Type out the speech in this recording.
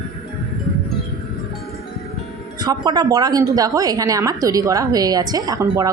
সবকটা বড়া কিন্তু দেখো এখানে আমার তৈরি করা হয়ে গেছে। এখন বড়া।